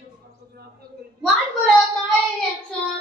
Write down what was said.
Watch बरं, काय आहे हे अक्षर?